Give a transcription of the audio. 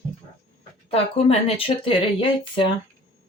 Так, у мене 4 яйця.